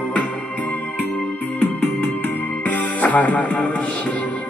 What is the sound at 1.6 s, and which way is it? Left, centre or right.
Music, left.